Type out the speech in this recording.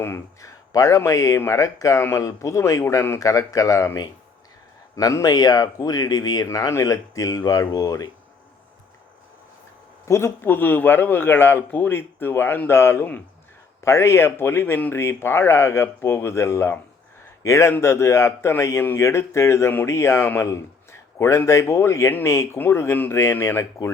பழமையை மறக்காமல் புதுமையுடன் கலக்கலாமே. நன்மையா கூறிடுவீர் நானிலத்தில் வாழ்வோரே. புது புது வரவுகளால் பூரித்து வாழ்ந்தாலும் பழைய பொலிவின்றி பாழாகப் போகுதெல்லாம். இழந்தது அத்தனையும் எடுத்தெழுத முடியாமல் குழந்தை போல் எண்ணி குமுறுகின்றேன் எனக்குள்.